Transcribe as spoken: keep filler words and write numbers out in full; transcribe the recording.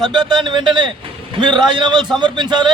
సభ్యత్వాన్ని వెంటనే మీరు రాజీనామాలు సమర్పించాలి.